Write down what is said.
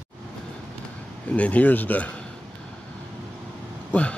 And then here's the, well,